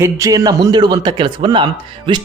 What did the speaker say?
ಹೆಜ್ಜೆಯನ್ನ ಮುಂದಿಡುವಂತ ಕೆಲಸವನ್ನ.